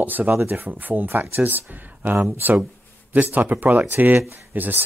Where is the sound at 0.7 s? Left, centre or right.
Right.